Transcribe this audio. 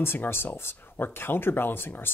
Ourselves or counterbalancing ourselves.